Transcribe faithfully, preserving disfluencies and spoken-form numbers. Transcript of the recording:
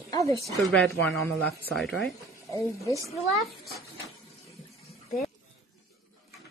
Other side. The red one on the left side, right? Is this the left? This?